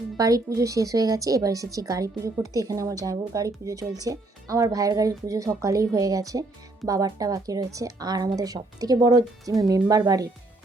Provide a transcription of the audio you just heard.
বাড়ির পুজো শেষ হয়ে গেছে, এবার এসেছি গাড়ি পুজো করতে। এখানে আমার জামাইবাবুর গাড়ি পুজো চলছে, আমার ভাইয়ের গাড়ির পুজো সকালেই হয়ে গেছে, বাবারটা বাকি রয়েছে। আর আমাদের সবথেকে বড় মেম্বার বাড়ির।